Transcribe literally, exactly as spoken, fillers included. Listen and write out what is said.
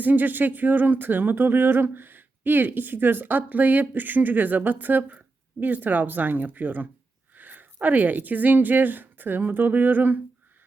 Zincir çekiyorum, tığımı doluyorum. Bir iki göz atlayıp üçüncü göze batıp bir trabzan yapıyorum. Araya iki zincir, tığımı doluyorum.